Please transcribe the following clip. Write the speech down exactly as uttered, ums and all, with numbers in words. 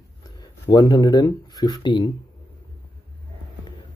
one hundred and fifteen.